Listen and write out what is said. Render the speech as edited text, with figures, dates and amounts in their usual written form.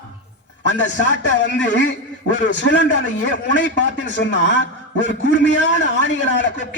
அந்த சாட்டை வந்து ஒரு சுழண்ட அந்த முனை பார்த்தேன்னு சொன்னா ஒரு கூர்மையான ஆணிகளால கொக்கி.